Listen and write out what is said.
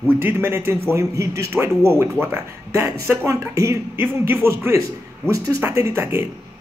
We did many things for him. He destroyed the world with water. That second, he even give us grace. We still started it again.